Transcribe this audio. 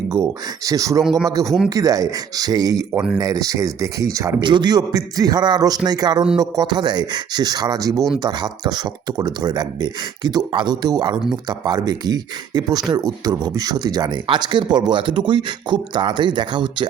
সে সুরঙ্গমাকে হুমকি দেয়, সে এই অন্যায়ের শেষ দেখেই ছাড়বে। যদিও পিতৃহারা রোশনাইকে আরণ্যক কথা দেয় সে সারা জীবন তার হাতটা শক্ত করে ধরে রাখবে, কিন্তু আদতেও আরণ্যক তা পারবে কি? এ প্রশ্নের উত্তর ভবিষ্যতই জানে। আজকের পর্ব এতটুকুই। খুব তাড়াতাড়ি দেখা হচ্ছে।